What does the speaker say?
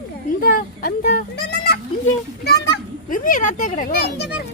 இந்த அந்த இங்கே நிறைய நத்தே கிடக்கு.